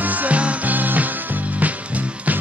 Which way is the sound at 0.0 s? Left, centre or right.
Right.